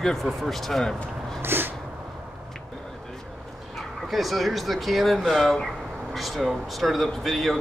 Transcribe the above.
Good for first time. Okay, so here's the Canon. Just started up the video.